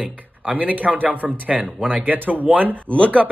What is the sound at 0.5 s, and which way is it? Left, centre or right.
A man's voice, right.